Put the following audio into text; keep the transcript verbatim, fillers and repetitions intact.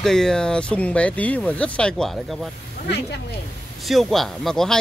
Cây sung bé tí mà rất sai quả đấy các bác. Có hai trăm nghìn. Siêu quả mà có hai.